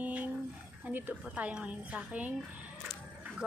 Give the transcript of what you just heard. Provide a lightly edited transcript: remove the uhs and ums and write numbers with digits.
Nandito po tayo ngayon sa aking